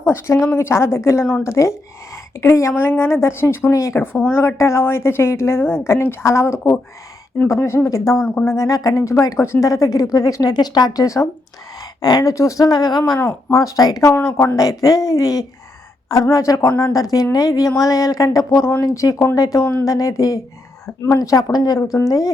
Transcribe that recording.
First లింగం మీకు చాలా దగ్గరలోనే ఉంటుంది. ఇక్కడ యమలింగాన్ని దర్శించుకుని ఇక్కడ ఫోన్లు గట్రా ఎలా అయితే చేయట్లేదు. ఇంకా నేను చాలా వరకు ఇన్ఫర్మేషన్ మీకు ఇద్దాం అనుకున్నా, కానీ అక్కడి నుంచి బయటకు వచ్చిన తర్వాత గిరి ప్రదక్షిణ అయితే స్టార్ట్ చేసాం. అండ్ చూస్తున్నారు కదా, మనం స్ట్రైట్గా ఉన్న కొండ అయితే ఇది అరుణాచల్ కొండ అంటారు దీన్ని. ఇది హిమాలయాల కంటే పూర్వం నుంచి కొండ అయితే ఉందనేది మనం చెప్పడం జరుగుతుంది.